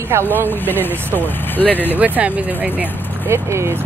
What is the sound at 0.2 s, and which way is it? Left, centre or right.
Speech, left.